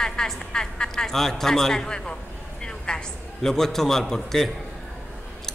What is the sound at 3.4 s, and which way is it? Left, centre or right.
A woman's voice, centre.